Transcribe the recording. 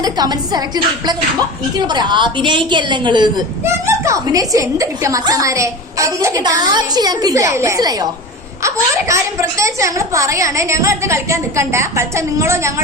Comments select ചെയ്ത് reply കൊടുക്കുമ്പോ എനിക്ക് പറയാം അഭിനയിക്കല്ലേ നിങ്ങള്. ഞങ്ങൾക്ക് അഭിനയിച്ച് എന്ത് കിട്ടിയ മച്ചന്മാരെ? അഭിനയിക്കേണ്ട ആവശ്യം ഞങ്ങൾക്കില്ല, മനസ്സിലായോ? അപ്പൊ ഒരു കാര്യം പ്രത്യേകിച്ച് ഞങ്ങൾ പറയാണ്, ഞങ്ങളടുത്ത് കളിക്കാൻ നിൽക്കണ്ട. കളിച്ചാൽ നിങ്ങളോ ഞങ്ങളോ.